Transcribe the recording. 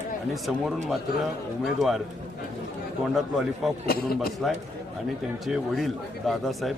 आणि समोरून मात्र उमेदवार तोंडात लॉलीपॉप पकडून बसलाय आणि त्यांचे वडील दादासाहेब.